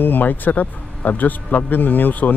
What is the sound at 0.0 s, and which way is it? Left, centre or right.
A man's voice, left.